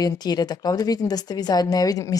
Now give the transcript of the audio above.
Orijentire. Dakle, ovde vidim da ste vi zajedno, ne vidim,